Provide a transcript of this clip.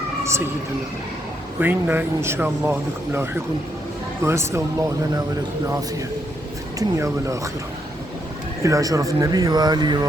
Seyyidina ve inna inşallah bikum lahikun ve es'allahu lena ve lekum afiye fid dünya vel ahire. İlâ şerefin nebi ve âlihi ve.